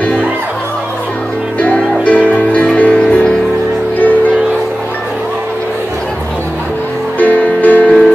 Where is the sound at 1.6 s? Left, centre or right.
Left.